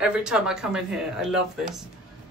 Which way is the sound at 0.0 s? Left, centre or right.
Centre.